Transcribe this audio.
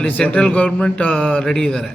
ಅಲ್ಲಿ central government ready ಇದ್ದಾರೆ.